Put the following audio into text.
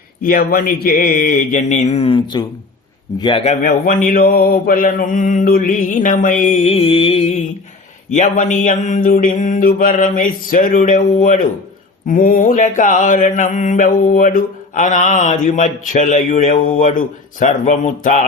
ఎవని జనించు జగమెవ్వని లోపల నుండు లీనమై, ఎవని అందుడిందు పరమేశ్వరుడెవ్వడు, మూల కారణం ఎవ్వడు, అనాది మచ్చలయుడెవ్వడు, సర్వము.